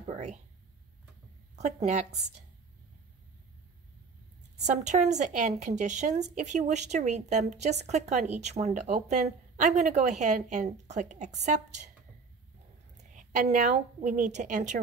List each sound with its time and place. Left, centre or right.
0.0 s speech: right
1.6 s a woman's voice: right
4.6 s a woman's voice: right
12.9 s a woman's voice: right